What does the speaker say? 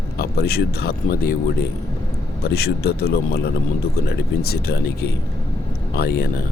ఆ పరిశుద్ధాత్మ దేవుడే పరిశుద్ధతలో మనల్ని ముందుకు నడిపించటానికి ఆయన.